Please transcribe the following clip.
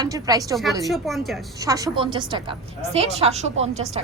প্রাইসটাও বলে দিই। 750। 750 টাকা সেট, 750 টাকা।